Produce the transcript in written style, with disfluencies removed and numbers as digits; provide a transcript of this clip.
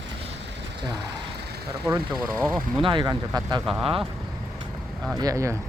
자, 바로 오른쪽으로 문화회관 좀 갔다가, 아, 예.